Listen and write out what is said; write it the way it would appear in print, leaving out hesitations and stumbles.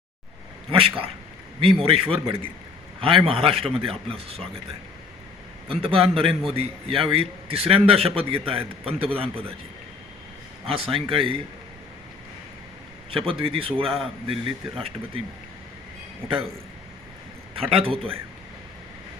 नमस्कार, मी मोरेश्वर बडगे. हाय महाराष्ट्रामध्ये आपलं स्वागत आहे. पंतप्रधान नरेंद्र मोदी यावेळी तिसऱ्यांदा शपथ घेत आहेत पंतप्रधानपदाची. आज सायंकाळी शपथविधी सोहळा दिल्लीत राष्ट्रपती मोठ्या थाटात होतो आहे.